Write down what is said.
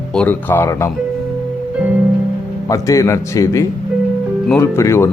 ஒரு காரணம். மத்தேயு நற்செய்தி நூல் பிரிவு.